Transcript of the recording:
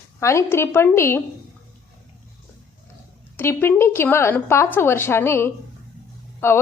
आणि त्रिपिंडी किमान 5 वर्षाने.